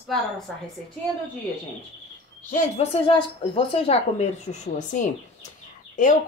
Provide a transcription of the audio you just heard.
Para a nossa receitinha do dia, gente. Gente, vocês já comeram chuchu assim? Eu